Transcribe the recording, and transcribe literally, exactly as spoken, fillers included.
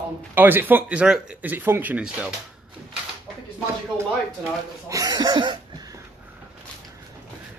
Oh, is it fun- is there? Is it functioning still? I think it's Magical Mike tonight. That's on.